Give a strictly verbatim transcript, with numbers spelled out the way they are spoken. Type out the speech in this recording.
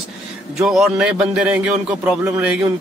जो और नए बंदे रहेंगे उनको प्रॉब्लम रहेगी। उन।